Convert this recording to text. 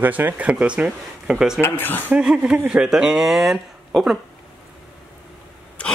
Close to me, come close to me, come close to me. I'm coming. Right there. And open them.